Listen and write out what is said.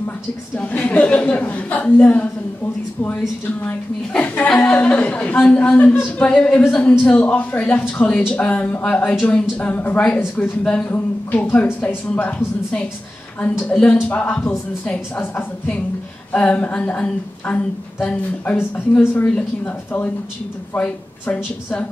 Dramatic stuff, love and all these boys who didn't like me. But it wasn't until after I left college I joined a writers group in Birmingham called Poets Place, run by Apples and Snakes, and I learned about apples and snakes as a thing. And then I think I was very lucky in that I fell into the right friendship circle.